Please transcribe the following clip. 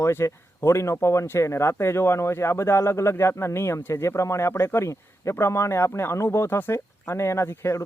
હોય છે, હોળીનો પવન છે એને રાત્રે જોવાનો હોય છે. આ બધા અલગ અલગ જાતના નિયમ છે. જે પ્રમાણે આપણે કરીએ એ પ્રમાણે આપણે અનુભવ થશે અને એનાથી ખેડૂત.